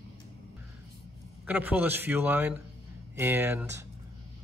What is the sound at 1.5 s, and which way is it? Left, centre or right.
Speech, centre.